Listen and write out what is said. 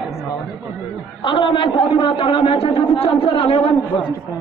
अगला मैच बहुत ही बड़ा तगड़ा मैच है जो कि चंसर 11।